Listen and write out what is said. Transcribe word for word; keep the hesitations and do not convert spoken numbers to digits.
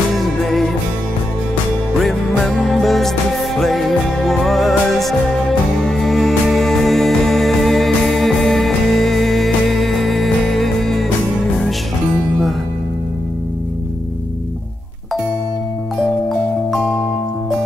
Name remembers the flame was Hiroshima.